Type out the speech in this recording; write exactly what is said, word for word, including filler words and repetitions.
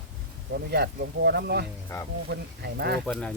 ขออนุญาตหลวงพ่อน้ำเนาะ ครับ ผู้เพิ่นให้มา ผู้เพิ่นน่ะ